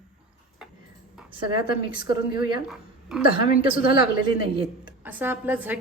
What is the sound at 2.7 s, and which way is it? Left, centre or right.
Speech, centre.